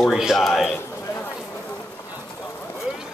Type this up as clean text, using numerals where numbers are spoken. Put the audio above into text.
Corey Shive.